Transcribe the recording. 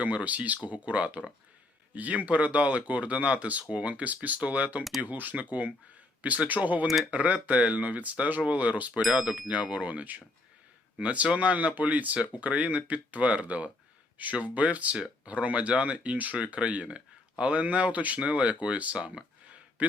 Російського куратора. Їм передали координати схованки з пістолетом і глушником, після чого вони ретельно відстежували розпорядок дня Воронича. Національна поліція України підтвердила, що вбивці – громадяни іншої країни, але не уточнила, якої саме.